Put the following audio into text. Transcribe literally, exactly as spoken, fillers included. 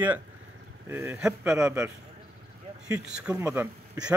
E, hep beraber hiç sıkılmadan.